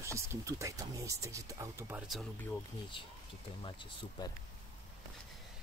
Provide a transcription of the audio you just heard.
Wszystkim tutaj to miejsce, gdzie to auto bardzo lubiło gnić. Tutaj macie super.